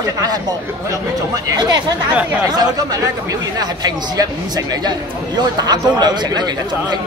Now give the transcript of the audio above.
隻眼係望佢諗住做乜嘢？你哋係想打死人。其實佢今日咧嘅表現咧係平時嘅50%嚟啫，如果佢打高20%咧，其實仲輕。